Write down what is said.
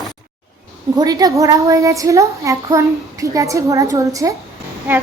ঘড়িটা ঘোরা হয়ে গেছিলো, এখন ঠিক আছে, ঘোরা চলছে।